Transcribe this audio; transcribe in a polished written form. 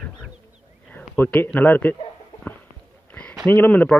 Okay, நல்லாயிருக்கு. நீங்களும் இந்த ப்ராடக்ட்.